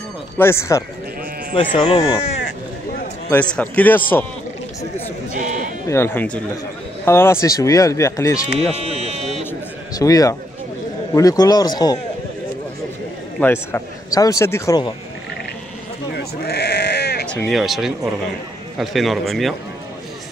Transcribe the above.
الله يسخر، الله يسهل الأمور، الله يسخر. كي داير السوق؟ يا الحمد لله. على راسي شوية، البيع قليل شوية شوية، ولي كله رزقو. الله يسخر. شحال مشات ديك خروفه؟ 28 و400، 2400.